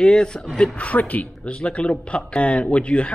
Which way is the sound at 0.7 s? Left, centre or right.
Left.